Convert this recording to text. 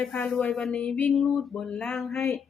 พารวยวันนี้วิ่งรูดบนล่างให้